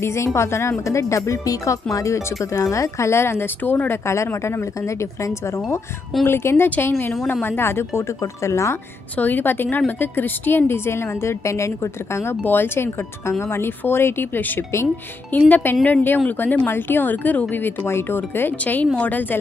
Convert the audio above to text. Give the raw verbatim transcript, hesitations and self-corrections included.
Design பார்த்தோன்னா நமக்கு வந்து டபுள் பீகாக் மாதிரி வச்சு கொடுத்துருக்காங்க. கலர் அந்த ஸ்டோனோட கலர் மட்டும் நம்மளுக்கு வந்து டிஃப்ரென்ஸ் வரும். உங்களுக்கு எந்த செயின் வேணுமோ நம்ம வந்து அது போட்டு கொடுத்துடலாம். ஸோ இது பார்த்திங்கன்னா நமக்கு கிறிஸ்டியன் டிசைனில் வந்து பெண்டன்ட் கொடுத்துருக்காங்க. பால் செயின் கொடுத்துருக்காங்க. Only four eighty plus shipping. இந்த பெண்டன்ட்டே உங்களுக்கு வந்து மல்ட்டியும் இருக்குது, ரூபி வித் ஒயிட்டும் இருக்குது. Chain models.